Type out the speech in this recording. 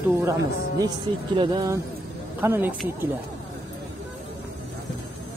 To'g'ramiz. Nexia 2lardan qani Nexia 2lar?